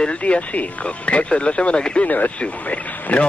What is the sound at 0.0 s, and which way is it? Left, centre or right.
Speech, left.